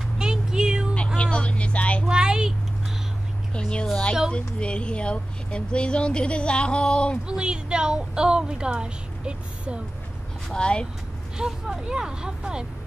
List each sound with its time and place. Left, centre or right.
0.2 s music: centre
0.9 s vehicle: centre
2.0 s a sound: centre
3.5 s a sound: centre
4.3 s speech: centre
7.2 s speech: centre
10.5 s speech: centre
11.3 s speech: centre